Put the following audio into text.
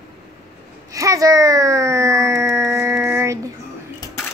Hazard!